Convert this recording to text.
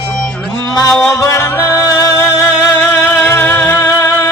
માવો.